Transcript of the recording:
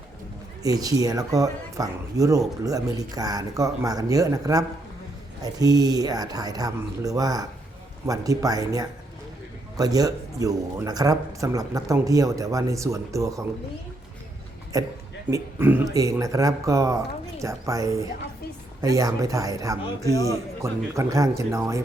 เอเชียแล้วก็ฝั่งยุโรปหรืออเมริกาเนี่ยก็มากันเยอะนะครับ ไอ้ที่ถ่ายทำหรือว่า วันที่ไปเนี่ย ก็เยอะอยู่นะครับสำหรับนักท่องเที่ยว แต่ว่าในส่วนตัวของ แอดมิ เองนะครับก็จะไป พยายามไปถ่ายทำที่คนค่อนข้างจะน้อย